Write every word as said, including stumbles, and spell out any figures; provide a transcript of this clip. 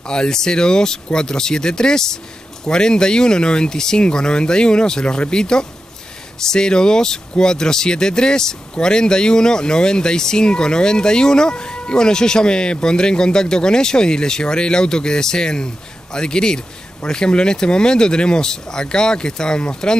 Al cero dos cuatro siete tres cuarenta y uno noventa y cinco noventa y uno, se los repito, cero dos cuatro siete tres cuarenta y uno noventa y cinco noventa y uno. Y bueno, yo ya me pondré en contacto con ellos y les llevaré el auto que deseen adquirir. Por ejemplo, en este momento tenemos acá que estaban mostrando.